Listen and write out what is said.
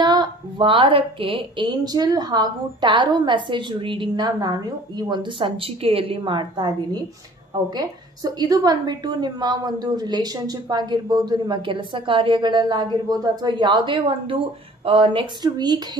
ವಾರಕ್ಕೆ ಏಂಜಲ್ ಹಾಗೂ taro message ರೀಡಿಂಗ್ನ ನಾನು ಈ ಒಂದು ಸಂಚಿಕೆಯಲ್ಲಿ ಮಾಡ್ತಾ ಇದ್ದೀನಿ. ಓಕೆ, ಸೊ ಇದು ಬಂದ್ಬಿಟ್ಟು ನಿಮ್ಮ ಒಂದು ರಿಲೇಶನ್ಶಿಪ್ ಆಗಿರ್ಬೋದು, ನಿಮ್ಮ ಕೆಲಸ ಕಾರ್ಯಗಳಲ್ಲಾಗಿರ್ಬೋದು, ಅಥವಾ ಯಾವುದೇ ಒಂದು ನೆಕ್ಸ್ಟ್ ವೀಕ್.